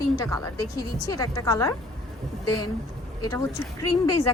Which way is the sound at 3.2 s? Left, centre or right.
Centre.